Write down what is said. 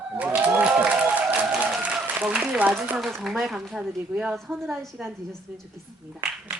먼 길 와주셔서 정말 감사드리고요. 서늘한 시간 되셨으면 좋겠습니다.